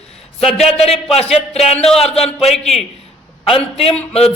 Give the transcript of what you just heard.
सध्या तरी 593 अर्जांपैकी अंतिम.